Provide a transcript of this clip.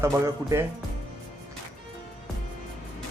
आता बघा कुठे आहे.